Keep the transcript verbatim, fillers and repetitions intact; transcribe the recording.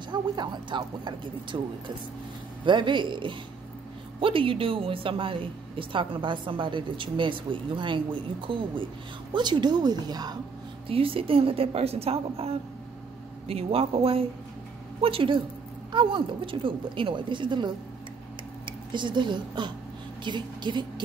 Y'all, we gotta talk. We gotta get into it, because, baby, what do you do when somebody is talking about somebody that you mess with, you hang with, you cool with? What you do with it, y'all? Do you sit there and let that person talk about it? Do you walk away? What you do? I wonder what you do. But anyway, this is the look. This is the look. Uh, give it, give it, give it.